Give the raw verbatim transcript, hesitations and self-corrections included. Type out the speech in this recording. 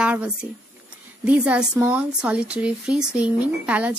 Larvaceae. These are small, solitary, free-swimming pelagic.